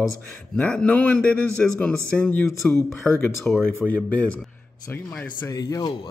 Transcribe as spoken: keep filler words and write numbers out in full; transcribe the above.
Not knowing that it's just gonna send you to purgatory for your business. So you might say, yo,